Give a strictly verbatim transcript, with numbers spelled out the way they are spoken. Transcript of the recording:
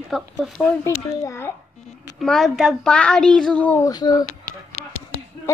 But before we do that, my the battery's low, so.